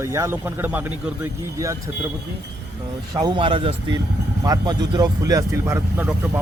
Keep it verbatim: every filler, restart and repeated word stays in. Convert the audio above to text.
या लोकांकडे मागणी करतोय की जे आज छत्रपती अ, शाहू महाराज असतील, महात्मा ज्योतिराव फुले असतील, भारतरत्न डॉक्टर.